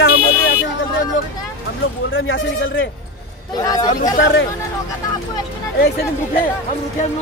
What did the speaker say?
हम बोल रहे हैं यहाँ से निकल रहे हैं, हम लोग बोल रहे हैं हम यहाँ से निकल रहे हैं, हम रुक रहे। एक सेकंड रुके, हम रुके, हम।